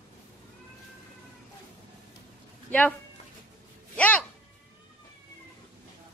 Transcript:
Vô. Vô.